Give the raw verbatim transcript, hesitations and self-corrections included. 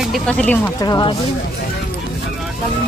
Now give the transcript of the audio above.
हड्डी पसली मत करवा दी।